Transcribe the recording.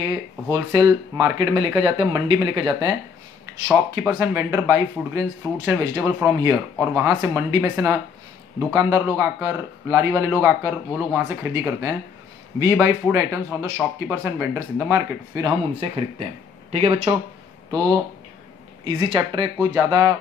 Wholesale market में लेकर जाते हैं, मंडी में लेकर जाते हैं। Shopkeepers and vendor buy food grains, fruits and vegetable from here. और वहाँ से मंडी में से ना दुकानदार लोग आकर, लारी वाले लोग आकर, वो लोग वहाँ से खरीदी करते हैं। We buy food items from the shopkeepers and vendors in the market. फिर हम उनसे खरीदते हैं। ठीक है बच्चों, तो इजी चैप्टर है, कोई ज़्यादा।